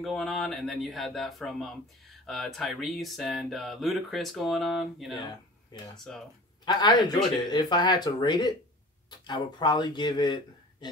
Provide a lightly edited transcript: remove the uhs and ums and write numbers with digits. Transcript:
Going on, and then you had that from Tyrese and Ludacris going on, you know. Yeah. So I enjoyed it. If I had to rate it, I would probably give it an